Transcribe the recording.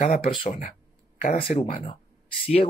Cada persona, cada ser humano, ciego.